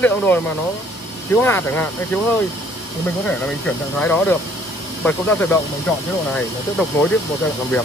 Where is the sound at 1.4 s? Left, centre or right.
Centre.